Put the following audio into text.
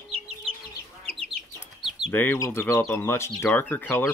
They will develop a much darker color